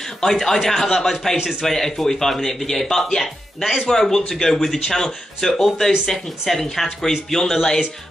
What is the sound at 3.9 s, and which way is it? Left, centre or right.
A man's voice, centre.